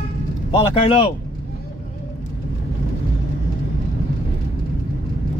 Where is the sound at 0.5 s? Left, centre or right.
Left.